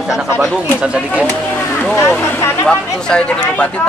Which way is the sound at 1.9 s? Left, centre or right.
Left.